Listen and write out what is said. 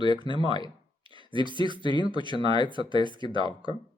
Як немає. Зі всіх сторін починається тиск і давка.